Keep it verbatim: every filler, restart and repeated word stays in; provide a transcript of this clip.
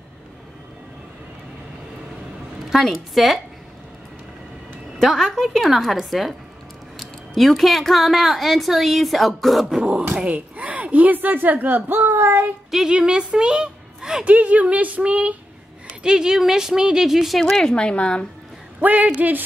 Honey, sit. Don't act like you don't know how to sit. You can't come out until you sit. Oh, good boy. You're such a good boy. Did you miss me? Did you miss me? Did you miss me? Did you say, where's my mom? Where did